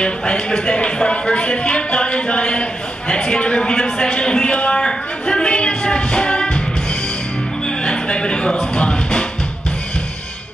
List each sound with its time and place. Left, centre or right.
0.0 s speech: centre
7.6 s music: centre